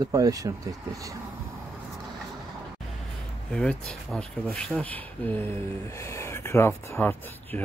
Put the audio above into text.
Paylaşırım tek tek. Evet arkadaşlar, Craft Hard.